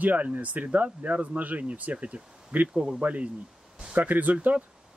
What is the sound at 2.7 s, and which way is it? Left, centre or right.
Speech, centre.